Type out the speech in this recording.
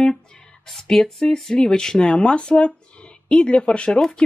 Специи, сливочное масло и для фаршировки.